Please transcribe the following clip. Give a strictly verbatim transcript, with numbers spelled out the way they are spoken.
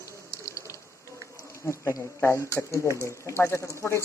मस्त हे काय इथं केलेलं आहे. माझ्याकडे थोडे.